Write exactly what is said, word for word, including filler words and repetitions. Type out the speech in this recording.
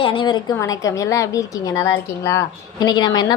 அனைவருக்கும் வணக்கம். எல்லாம் எப்படி இருக்கீங்க? நல்லா இருக்கீங்களா? இன்றைக்கி நம்ம என்ன